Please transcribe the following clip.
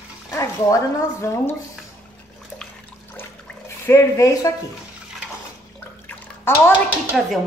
Agora nós vamos ferver isso aqui. A hora que fazer uma